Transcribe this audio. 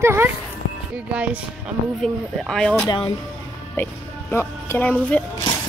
The heck? Here, guys, I'm moving the aisle down. Wait, no, can I move it?